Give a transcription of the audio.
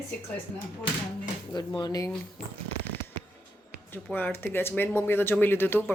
Shri Krishna, good morning. Good morning. જો 7:45 થઈ ગયા છે. મેન મમ્મીએ તો જમી લીધું હતું, પણ.